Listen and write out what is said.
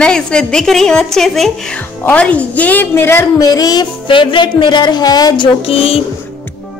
मैं इसमें दिख रही हूँ अच्छे से। और ये मिरर मेरे फेवरेट मिरर है जो कि।